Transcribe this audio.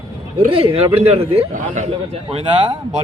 ఒర్రే నిలబడింది ఎవరిది? పోయిందా?